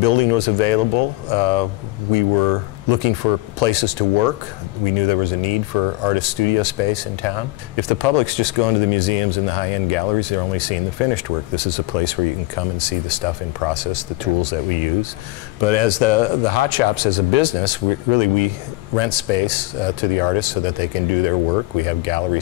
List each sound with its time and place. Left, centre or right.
0.0 s speech: left
15.6 s speech: left